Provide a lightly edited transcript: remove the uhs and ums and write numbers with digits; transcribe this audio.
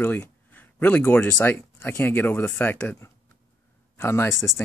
Really, really gorgeous. I can't get over the fact that how nice this thing.